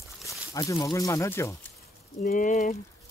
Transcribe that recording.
아주 먹을만 하죠? 네.